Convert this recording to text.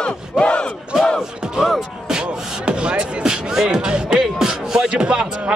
Ei, ei, pode pá.